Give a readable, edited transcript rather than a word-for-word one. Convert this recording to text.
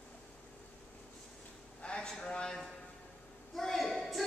Action, Ryan. 3, 2.